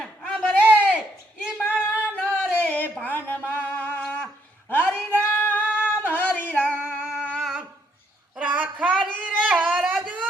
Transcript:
આંબરે ઈ માણા રે ભાનમાં. હરિ રામ હરિ રામ રાખવાની રે હરજુ.